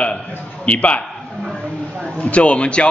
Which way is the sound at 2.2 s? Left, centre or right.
Left.